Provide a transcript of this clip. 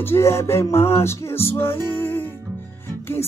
É bem mais que isso aí. Quem